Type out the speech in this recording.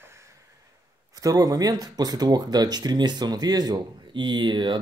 Второй момент, после того, когда 4 месяца он отъездил и